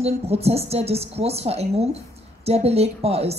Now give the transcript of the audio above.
Prozess der Diskursverengung, der belegbar ist.